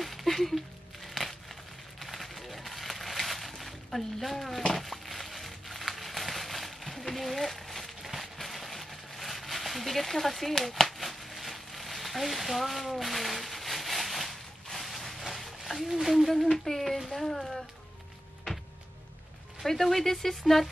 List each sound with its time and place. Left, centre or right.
0.0 s a sound: centre
1.0 s crumpling: centre
2.0 s a sound: centre
15.6 s speech: centre
16.3 s speech: centre
19.6 s speech: centre